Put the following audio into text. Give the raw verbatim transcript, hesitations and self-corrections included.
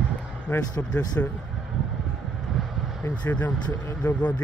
Mesto gde se incident dogodio.